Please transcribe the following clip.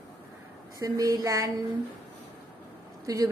9.17.